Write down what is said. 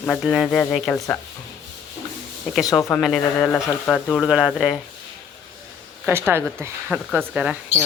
ಮೊದಲನೇದೇ ಅದೇ ಕೆಲಸ. ಏಕೆ ಸೋಫಾ ಮೇಲೆ ಇರೋದೆಲ್ಲ ಸ್ವಲ್ಪ ಧೂಳುಗಳಾದರೆ ಕಷ್ಟ ಆಗುತ್ತೆ, ಅದಕ್ಕೋಸ್ಕರ.